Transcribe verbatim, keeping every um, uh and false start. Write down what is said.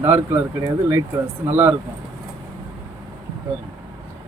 Dark colour கிடையாது, light colours நல்லாயிருக்கும். பாருங்க.